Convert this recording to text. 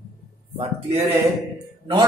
बात क्लियर है? नॉट.